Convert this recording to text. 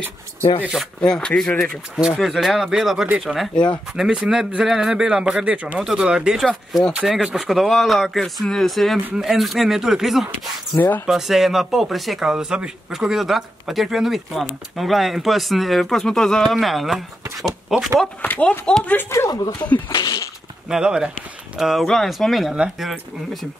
Ja. Rdečo. Ja. Vidiš rdečo? Ja. To je zelena, bela, pa rdeča, ne? Ja. Ne mislim, ne zelena, ne bela, ampak rdečo. No, to je rdeča. Ja. Se je enkrat poškodovala, ker se je en mi je tule kliznil. Ja. Pa se je na pol presekala, da veš, koliko je to drag? Pa ti pridem dobit. No, v glavnem, in pol smo to zamenjali, ne? Op, op, op, op, op, že špilamo, zastopi. Ne, dobro je. V glavnem smo menjali, ne? Mislim,